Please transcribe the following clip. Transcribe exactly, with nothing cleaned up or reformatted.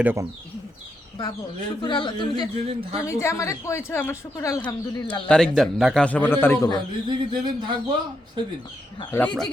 এটা কোন? বাবু শুকুর আল্লাহ, তুমি যে তুমি যে আমারে কইছো আমার শুকুর আলহামদুলিল্লাহ। তারিখ দেন, ঢাকা আসার পর তারিখ হবে। রিজিক যেদিন থাকবো সেদিন। তাহলে আপনার-